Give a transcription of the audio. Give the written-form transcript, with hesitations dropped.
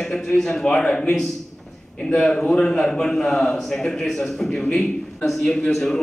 Secretaries and ward admins in the rural and urban secretaries respectively. CMPOs ఎవరు?